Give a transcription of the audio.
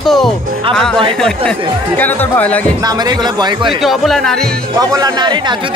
আমার ভয় করতেছে। কেন তোর ভয় লাগে? না, আমার এগুলো ভয় করে। তুই কি অবলা নারী? অবলা নারী না, যদি।